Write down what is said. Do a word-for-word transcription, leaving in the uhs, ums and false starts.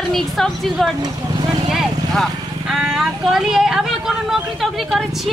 नीक, सब चीज बड़ नीक है, बुझलियै? हाँ। आ कहलियै अभी कोनो नौकरी तोकरी करै छियै?